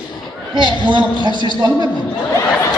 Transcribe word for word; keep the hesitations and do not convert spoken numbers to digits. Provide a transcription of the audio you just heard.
Ikkilarni qaysisini olaman men?